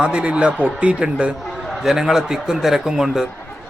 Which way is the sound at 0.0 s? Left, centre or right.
Right.